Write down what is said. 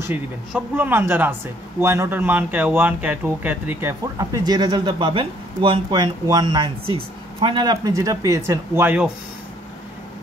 বসিয়ে দিবেন। সবগুলো মান যারা আছে, ওয়াই নটের মান K1, K2, K3, K4, আপনি যে রেজাল্টটা পাবেন 1.196। ফাইনালি আপনি যেটা পেয়েছেন ওয়াই অফ।